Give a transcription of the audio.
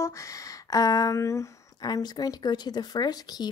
I'm just going to go to the first key.